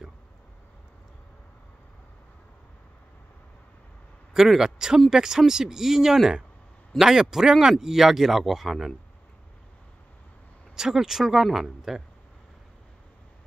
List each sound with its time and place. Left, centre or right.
4.3 s speech: centre
10.8 s speech: centre